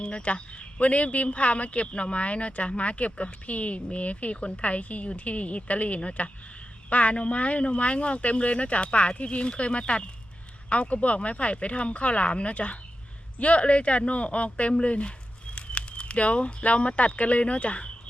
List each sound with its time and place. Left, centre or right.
0.0 s speech: left